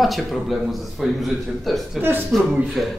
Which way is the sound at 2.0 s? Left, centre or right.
Right.